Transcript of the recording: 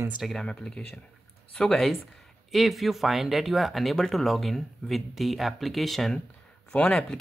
Instagram application. So guys, if you find that you are unable to log in with the application, phone application.